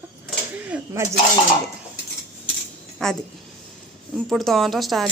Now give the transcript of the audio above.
మధ్యలో అయ్యింది అది. ఇప్పుడు తోమటం స్టార్ట్.